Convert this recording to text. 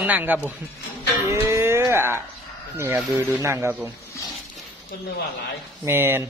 นั่งครับผม เย้ นี่ครับ ดูนั่งครับผม ต้นไม่ว่าหลาย แมน